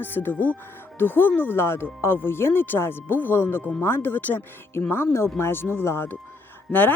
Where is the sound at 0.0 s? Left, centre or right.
Left.